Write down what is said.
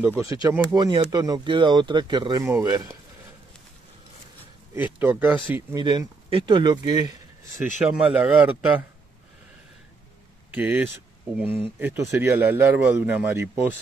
Cuando cosechamos boniato no queda otra que remover. Esto acá sí, miren, esto es lo que se llama lagarta, que es esto sería la larva de una mariposa.